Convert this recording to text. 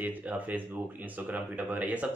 Facebook, Instagram, Twitter वगैरह ये सब।